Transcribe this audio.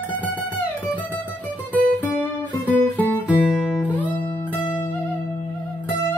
(no speech)